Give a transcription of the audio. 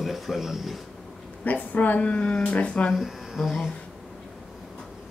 Left front only. Left front don't have.